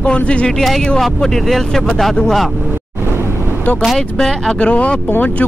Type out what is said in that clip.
कौन सी सिटी आएगी वो आपको डिटेल से बता दूंगा। तो गाइस मैं अग्रोहा पहुंच चुका।